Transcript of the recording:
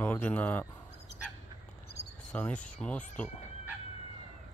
Ovdje na Stanišić mostu.